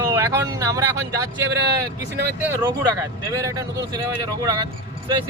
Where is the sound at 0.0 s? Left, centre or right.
Centre.